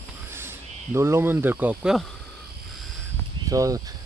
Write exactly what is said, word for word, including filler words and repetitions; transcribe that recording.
놀러 오면 될 것 같고요. 저.